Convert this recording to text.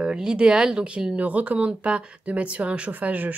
L'idéal, donc il ne recommande pas de mettre sur un chauffage.